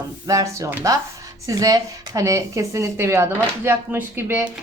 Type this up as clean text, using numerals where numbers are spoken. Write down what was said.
Versiyonda size hani kesinlikle bir adım atacakmış gibi.